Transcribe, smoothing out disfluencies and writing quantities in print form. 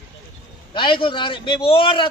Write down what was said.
నాయకులు రారే. మేము.